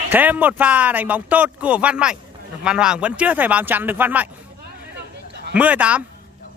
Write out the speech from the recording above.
Thêm một pha đánh bóng tốt của Văn Mạnh. Văn Hoàng vẫn chưa thể bám chắn được Văn Mạnh. 18.